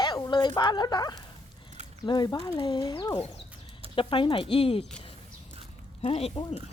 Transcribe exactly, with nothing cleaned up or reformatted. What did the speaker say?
วเลยบ้านแล้วนะ เลยบ้านแล้ว จะไปไหนอีก ฮะไอ้อ้วน